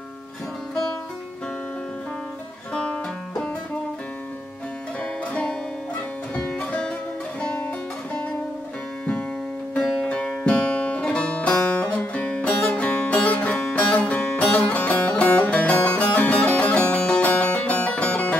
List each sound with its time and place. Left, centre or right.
2.7 s music: centre
5.3 s music: centre
9.8 s music: centre
10.0 s music: centre